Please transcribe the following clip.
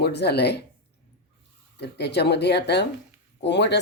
कोमट झालं आहे, तर त्याच्यामध्ये आता कोमट.